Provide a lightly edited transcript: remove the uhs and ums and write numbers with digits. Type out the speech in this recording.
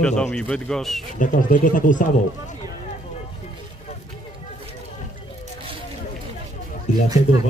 Świadomi Bydgoszcz. Dla każdego taką samą. Dlatego